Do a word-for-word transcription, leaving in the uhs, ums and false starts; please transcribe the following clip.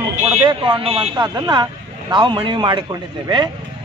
ಕೊಡಬೇಕು ಅನ್ನುವಂಥದ್ದನ್ನು ನಾವು ಮನವಿ ಮಾಡಿಕೊಂಡಿದ್ದೇವೆ.